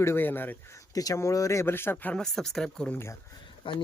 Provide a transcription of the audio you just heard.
Video येणार आहेत, त्याच्यामुळं रेबल स्टार फार्मला सबस्क्राईब करून घ्या. आणि.